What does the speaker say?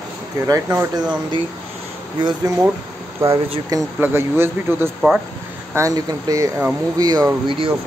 Okay, right now it is on the USB mode, by which you can plug a USB to this part and you can play a movie or video.